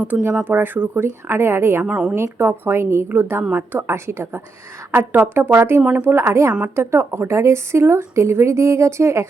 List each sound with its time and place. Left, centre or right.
0.1 s a woman's voice: right
1.8 s a woman's voice: centre
2.1 s a woman's voice: right